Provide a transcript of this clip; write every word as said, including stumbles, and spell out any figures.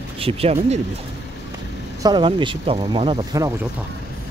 쉽지 않은 일입니다. 살아가는 게 쉽다, 만만하다, 편하고 좋다.